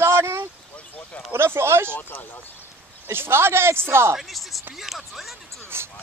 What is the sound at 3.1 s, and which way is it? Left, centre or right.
A woman's voice, right.